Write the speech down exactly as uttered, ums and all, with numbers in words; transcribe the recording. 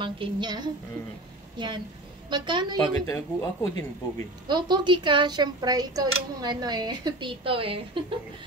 Pamangkin niya. Mm. Yan. Magkano yung... Pag ito, ako, ako din pogi. Oh, pogi ka. Siyempre, ikaw yung ano eh, tito eh.